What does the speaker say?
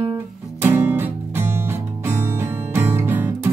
(no speech)